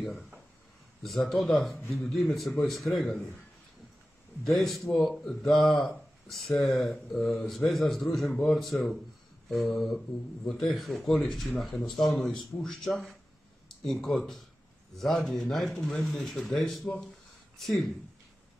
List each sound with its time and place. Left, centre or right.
1.0 s speech: centre
1.8 s speech: left
2.0 s speech: centre
4.5 s speech: centre